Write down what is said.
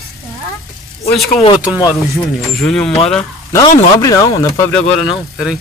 Onde que o outro mora? O Júnior? O Júnior mora... Não, não abre não. Não é pra abrir agora não. Pera aí.